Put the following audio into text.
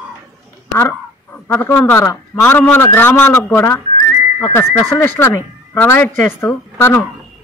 పథకం ద్వారా మారుమూల గ్రామాలకు కూడా ఒక స్పెషలిస్టులని ప్రొవైడ్ చేస్తూ తను.